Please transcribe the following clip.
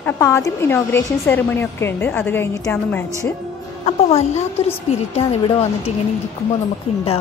അപ്പോൾ ആദ്യം inauguration ceremony ഒക്കെ ഉണ്ട്, അത് കഴിഞ്ഞിട്ടാണ് മാച്ച്. അപ്പോൾ വല്ലാത്തൊരു സ്പിരിറ്റാണ് ഇവിടെ വന്നിട്ട് ഇങ്ങനെ ഇരിക്കുമ്പോൾ നമുക്ക് ഉണ്ടാവുക.